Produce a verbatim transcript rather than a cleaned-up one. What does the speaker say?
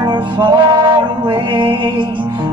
Far away.